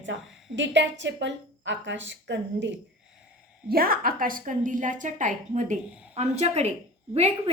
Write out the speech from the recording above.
डिटॅचेबल आकाशकंदील. या आकाशकंदिलाच्या टाईपमध्ये आमच्याकडे वेगवेगळ्या.